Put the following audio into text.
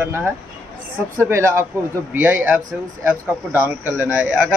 करना है। सबसे पहले आपको जो BI apps है उस ऐप्स को आपको डाउनलोड कर लेना है। अगर